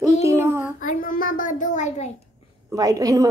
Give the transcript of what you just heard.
तुम तीनों हो। और मम्मा दो white white. White white.